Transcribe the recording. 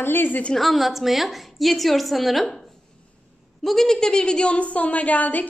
Lezzetini anlatmaya yetiyor sanırım. Bugünlük de bir videonun sonuna geldik.